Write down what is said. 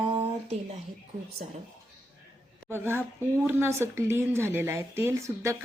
तेल आहे खूप सारं. बघा, पूर्ण असं क्लीन झालेलं आहे. तेलसुद्धा.